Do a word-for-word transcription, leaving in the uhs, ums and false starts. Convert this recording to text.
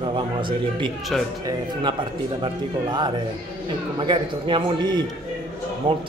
Eravamo la Serie B. Certo. Eh, fu una partita particolare, ecco, magari torniamo lì, molti.